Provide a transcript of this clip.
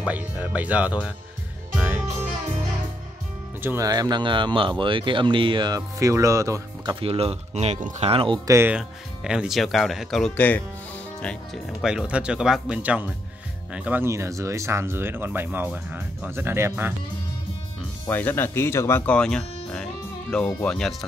7 giờ thôi. Đấy. Nói chung là em đang mở với cái âm ly Filler thôi, một cặp Filler nghe cũng khá là ok. Em thì treo cao để hết karaoke. Đấy, em quay nội thất cho các bác bên trong này. Đấy, các bác nhìn ở dưới sàn dưới nó còn 7 màu cả, đấy, còn rất là đẹp ha. Quay rất là kỹ cho các bác coi nhá. Đấy, đồ của Nhật.